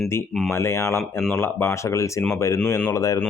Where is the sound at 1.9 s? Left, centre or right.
Left.